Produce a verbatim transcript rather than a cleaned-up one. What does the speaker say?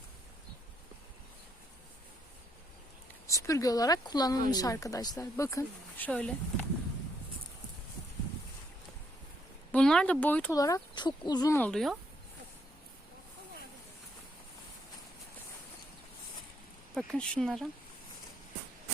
Süpürge olarak kullanılmış Aynen. arkadaşlar. Bakın şöyle. Bunlar da boyut olarak çok uzun oluyor. Bakın şunlara.